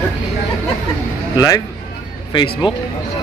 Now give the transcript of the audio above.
Live? Facebook?